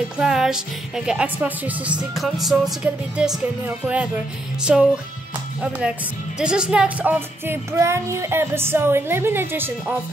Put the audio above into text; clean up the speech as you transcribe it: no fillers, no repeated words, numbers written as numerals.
Crash and get Xbox 360 console. It's gonna be this game here forever. So up next, this is next of the brand new episode in limited edition of.